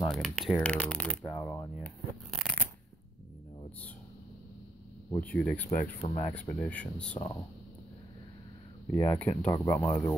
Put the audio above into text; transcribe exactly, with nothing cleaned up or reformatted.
Not going to tear or rip out on you. You know, it's what you'd expect from Maxpedition. So yeah, I couldn't talk about my other